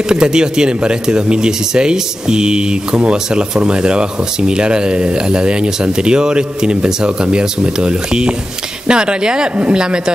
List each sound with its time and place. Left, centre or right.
0.1 s speech: centre